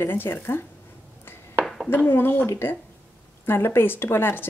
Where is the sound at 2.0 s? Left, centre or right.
Left.